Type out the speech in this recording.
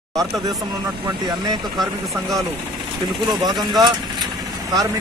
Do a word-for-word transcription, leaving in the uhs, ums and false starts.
భారతదేశంలో ఉన్నటువంటి అనేక కార్మిక సంఘాలు పిలుపులో భాగంగా కార్మిక.